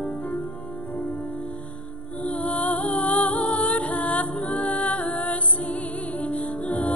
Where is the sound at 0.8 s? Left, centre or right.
Left.